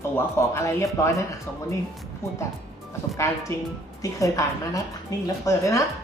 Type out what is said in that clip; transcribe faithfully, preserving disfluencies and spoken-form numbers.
ตั๋วของอะไรเรียบร้อยนะอ่ะสมมตินี่พูดจากประสบการณ์จริงที่เคยผ่านมานะนี่แล้วเปิดเลยนะ